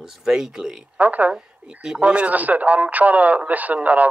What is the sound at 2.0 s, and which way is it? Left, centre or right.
Speech, right.